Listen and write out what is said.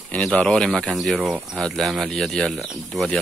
يعني ضروري ما كنديروا هاد العملية ديال الدواء ديال.